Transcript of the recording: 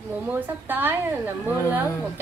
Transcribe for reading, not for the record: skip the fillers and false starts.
Mùa mưa sắp tới là mưa lớn một.